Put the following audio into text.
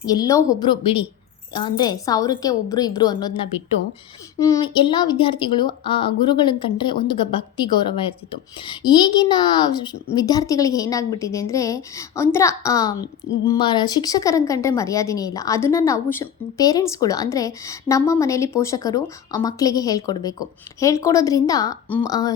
ಎಲ್ಲೋ ಒಬ್ಬರು ಬಿಡಿ, ಅಂದರೆ ಸಾವಿರಕ್ಕೆ ಒಬ್ಬರು ಇಬ್ಬರು ಅನ್ನೋದನ್ನ ಬಿಟ್ಟು ಎಲ್ಲ ವಿದ್ಯಾರ್ಥಿಗಳು ಆ ಗುರುಗಳನ್ನ ಕಂಡರೆ ಒಂದು ಭಕ್ತಿ ಗೌರವ ಇರ್ತಿತ್ತು. ಈಗಿನ ವಿದ್ಯಾರ್ಥಿಗಳಿಗೆ ಏನಾಗಿಬಿಟ್ಟಿದೆ ಅಂದರೆ ಒಂಥರ ಶಿಕ್ಷಕರನ್ನು ಕಂಡರೆ ಮರ್ಯಾದೆಯೇ ಇಲ್ಲ. ಅದನ್ನು ನಾವು ಪೇರೆಂಟ್ಸ್ಗಳು ಅಂದರೆ ನಮ್ಮ ಮನೇಲಿ ಪೋಷಕರು ಮಕ್ಕಳಿಗೆ ಹೇಳಿಕೊಡ್ಬೇಕು. ಹೇಳ್ಕೊಡೋದ್ರಿಂದ.